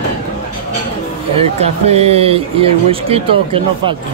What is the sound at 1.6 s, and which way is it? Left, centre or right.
Speech, centre.